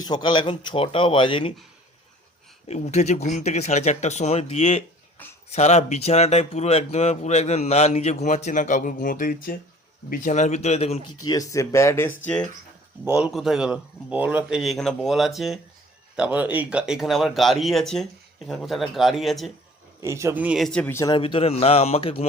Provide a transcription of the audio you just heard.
সকাল এখন 6টাও বাজেনি, উঠেছে ঘুম থেকে 4:30টার সময়, দিয়ে সারা বিছানাটায় পুরো একদম না নিজে ঘুমাচ্ছে না কাউকে ঘুমোতে দিচ্ছে। বিছানার ভিতরে দেখুন কি কি এসছে, ব্যাট এসছে, বল কোথায় গেল, বল একটা এই এখানে বল আছে, তারপর এই এখানে আবার গাড়ি আছে, এখানে কোথায় একটা গাড়ি আছে, এইসব নিয়ে এসছে বিছানার ভিতরে, না আমাকে ঘুমা।